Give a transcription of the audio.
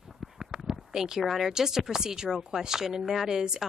Thank you, Your Honor. Just a procedural question, and that is,